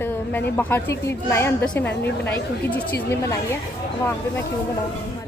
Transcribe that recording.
मैंने बाहर से क्लिप बनाई, अंदर से मैंने नहीं बनाई, क्योंकि जिस चीज़ में बनाई है वहाँ पे मैं क्यों बनाऊँ।